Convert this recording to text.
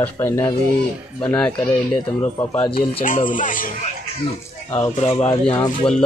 पहिने भी बना के रहलै तऽ हमरो पापा जेल चललो गेलो छै। आ ओकरा बाद यहाँ बोललो।